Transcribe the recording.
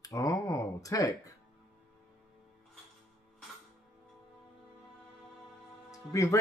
Oh, tech. Being very